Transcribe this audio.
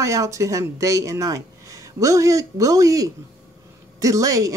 out to him day and night? Will he delay